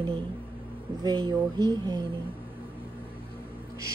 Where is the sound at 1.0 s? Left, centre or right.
Right.